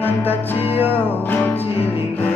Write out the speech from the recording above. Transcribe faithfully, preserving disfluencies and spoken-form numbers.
Tacio.